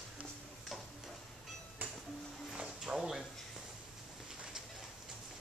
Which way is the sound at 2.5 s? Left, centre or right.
Centre.